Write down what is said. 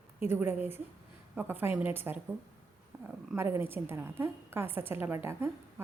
ఇది కూడా వేసి ఒక 5 మినిట్స్ వరకు మరగనిచ్చిన తర్వాత కాస్త చల్లబడ్డాక.